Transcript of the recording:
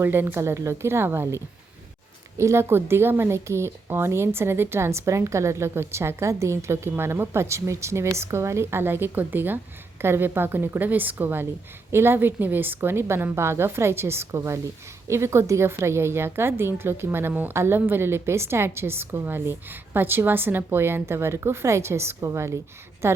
Golden కలర్లోకి రావాలి. ఇలా కొద్దిగా మనకి ఆనియన్స్ అనేది ట్రాన్స్పరెంట్ కలర్లోకి వచ్చాక దీంట్లోకి మనము పచ్చిమిర్చిని వేసుకోవాలి. అలాగే కొద్దిగా కరివేపాకుని కూడా వేసుకోవాలి. ఇలా వీటిని వేసుకొని మనం బాగా ఫ్రై చేసుకోవాలి. ఇవి కొద్దిగా ఫ్రై అయ్యాక దీంట్లోకి మనము అల్లం వెల్లుల్లి పేస్ట్ యాడ్ చేసుకోవాలి. పచ్చివాసన పోయేంత వరకు ఫ్రై చేసుకోవాలి.